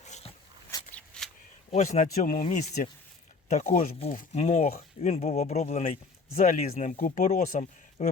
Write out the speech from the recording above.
Ось на цьому місці також був мох, він був оброблений залізним купоросом. Ви